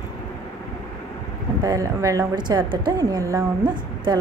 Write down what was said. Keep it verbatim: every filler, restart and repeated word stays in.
അപ്പോൾ വെള്ളം കൂടി ചേർത്തിട്ട് ഇനി എല്ലാം ഒന്ന് തിള.